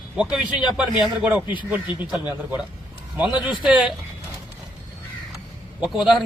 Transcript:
ఒక్క విషయం చెప్పాలి మీ అందరు కూడా, ఒక విషయం కూడా చూపించాలి మీ అందరు కూడా. మొన్న చూస్తే ఒక ఉదాహరణ.